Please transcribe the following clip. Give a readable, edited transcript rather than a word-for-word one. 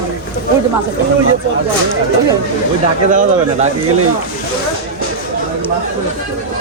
ওই যে মাছ আছে। ওই ডাকে দেওয়া যাবে না, ডাকে গেলেই।